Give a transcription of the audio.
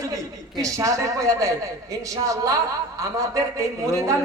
যদি পীর সাহেবের কইয়া দেয়, ইনশাআল্লাহ আমাদের এই মুরিদান।